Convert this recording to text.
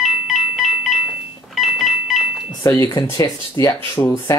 So you can test the actual sound.